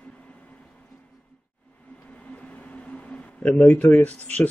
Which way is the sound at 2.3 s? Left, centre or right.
Left.